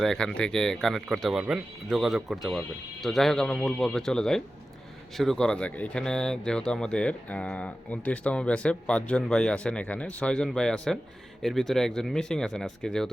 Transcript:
এখান থেকে কানেক্ট করতে পারবেন, যোগাযোগ করতে পারবেন। তো যাই হোক, আমরা মূল পর্বে চলে যাই, শুরু করা যাক। এখানে যেহেতু আমাদের 29তম ব্যাচে 5জন ভাই আছেন, এখানে 6জন ভাই আছেন, এর ভিতরে একজন মিসিং আছেন আজকে, যেহেতু।